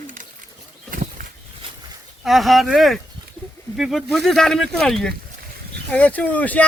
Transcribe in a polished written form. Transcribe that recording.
আহারে, বিপদ বুঝি সার মিত্র আইয়ে।